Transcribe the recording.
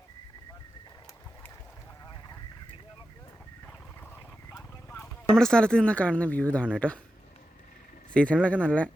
നമ്മുടെ സ്ഥലത്ത് നിന്ന് കാണുന്ന വ്യൂ ഇതാണ് കേട്ടോ. സീസണിലൊക്കെ നല്ല